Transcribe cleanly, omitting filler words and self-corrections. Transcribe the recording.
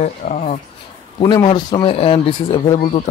Pune, Maharashtra में, and this is available to.